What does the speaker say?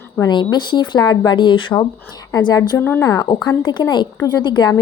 মানে বেশি ফ্ল্যাট বাড়ি এসব, যার জন্য না ওখান থেকে না একটু যদি গ্রামে।